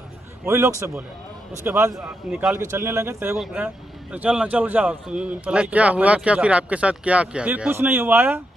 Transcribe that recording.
वही लोग से बोले। उसके बाद निकाल के चलने लगे तो एगो चल ना चल जाओ। क्या हुआ क्या फिर आपके साथ क्या क्या? फिर कुछ नहीं हुआ।